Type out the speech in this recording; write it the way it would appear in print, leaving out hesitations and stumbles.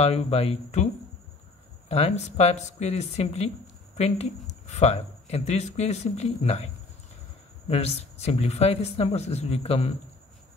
5 by 2 times 5 square is simply 25 and 3 square is simply 9. Let's simplify these numbers. This will become